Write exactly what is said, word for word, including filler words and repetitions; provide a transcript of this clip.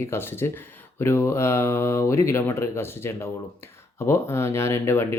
കഷ്ടിച്ച് ഒരു ഒരു കിലോമീറ്റർ കഷ്ടിച്ചേ ഉണ്ടാവുള്ളൂ. അപ്പോൾ ഞാൻ എന്റെ വണ്ടി.